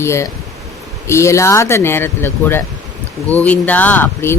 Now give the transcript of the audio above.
இயலாத நேரத்தில் கூட கோவிந்தா அப்படின்னு.